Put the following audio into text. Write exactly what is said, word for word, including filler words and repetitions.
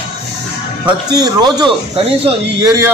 ప్రతిరోజు కనీసం ఈ ఏరియా.